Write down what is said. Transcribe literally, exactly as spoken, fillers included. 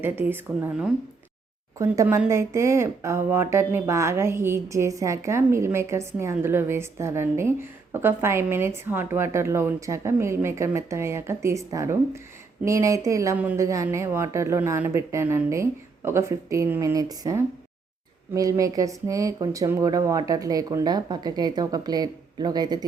తీసుకున్నాను. కొంతమంది అయితే వాటర్ని బాగా హీట్ చేశాక మీల్ మేకర్స్ని అందులో వేస్తారండి. ఒక five minutes hot వాటర్లో ఉంచాక మీల్ మేకర్ మెత్తగా అయ్యాక తీస్తారు. నేనైతే ఇలా ముందుగానే వాటర్లో నానబెట్టానండి ఒక fifteen minutes. Meal మేకర్స్ని కొంచెం కూడా వాటర్ లేకుండా పక్కకైతే ఒక ప్లేట్లోకి అయితే.